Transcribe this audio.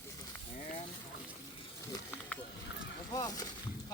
แม่น